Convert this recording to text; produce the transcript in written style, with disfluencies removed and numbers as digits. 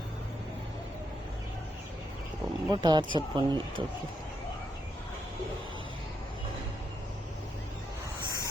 ரொம்ப டார்ச்சர் பண்ணிட்டு இருக்கு.